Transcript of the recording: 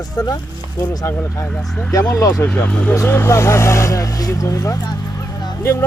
যাচ্ছে না, গরু ছাগল খায় যাচ্ছে। কেমন লস হয়েছে আপনাদের? প্রচুর লাভ হয় আমাদের একদিকে জমিদার নিম্ন।